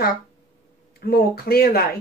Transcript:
more clearly.